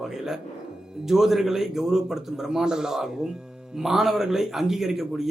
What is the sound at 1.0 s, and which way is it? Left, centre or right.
A man's voice, centre.